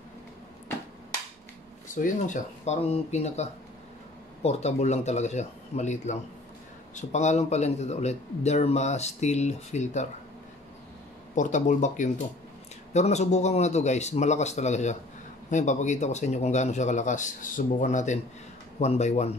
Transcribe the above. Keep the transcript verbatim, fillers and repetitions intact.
So yan lang siya. Parang pinaka portable lang talaga siya. Maliit lang. So pangalan pala nito ulit, Deerma Steel Filter. Portable vacuum to. Pero nasubukan ko na to guys, malakas talaga siya. Ngayon papakita ko sa inyo kung gaano siya kalakas. Susubukan natin one by one.